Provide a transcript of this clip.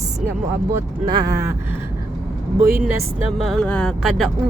Nga moabot na buenas na mga kadaugan.